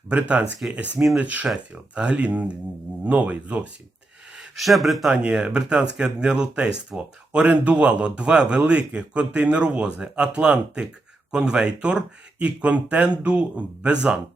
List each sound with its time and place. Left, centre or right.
0.1 s speech: right
4.5 s speech: centre
5.0 s speech: centre